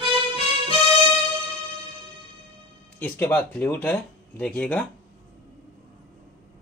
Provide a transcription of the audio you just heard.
इसके बाद फ्लूट है, देखिएगा।